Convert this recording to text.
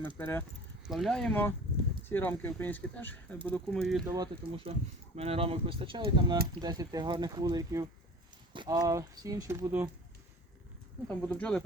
Ми переплавляємо. Ці рамки українські теж буду кумові віддавати, тому що в мене рамок вистачає там на 10 гарних вуликів. А всі інші буду, ну, там буду бджоли.